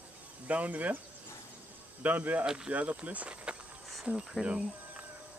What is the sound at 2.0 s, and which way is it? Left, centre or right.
Speech, right.